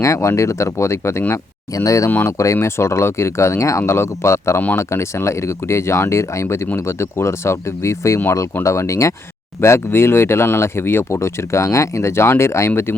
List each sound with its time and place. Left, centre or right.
0.0 s speech: left
1.7 s speech: left
2.0 s speech: left
2.4 s speech: left